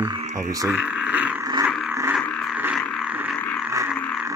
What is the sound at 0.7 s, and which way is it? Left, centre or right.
Speech, centre.